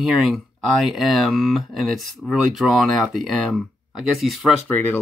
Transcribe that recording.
Hearing I am, and it's really drawn out the M. I guess he's frustrated a